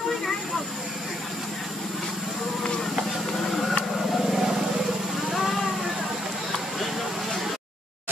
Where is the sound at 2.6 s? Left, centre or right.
Centre.